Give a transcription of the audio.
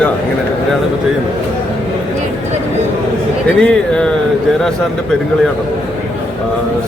അങ്ങനെയാണ് ഇപ്പോൾ ചെയ്യുന്നത്. ഇനി ജയരാജ് സാറിന്റെ പെരുങ്കളിയാട്ടം.